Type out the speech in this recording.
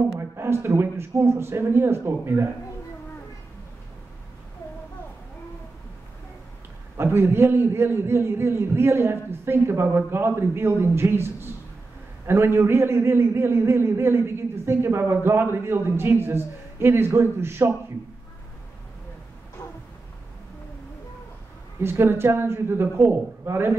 My pastor who went to school for 7 years taught me that. But we really, really, really, really, really have to think about what God revealed in Jesus. And when you really, really, really, really, really begin to think about what God revealed in Jesus, it is going to shock you. He's going to challenge you to the core about everything.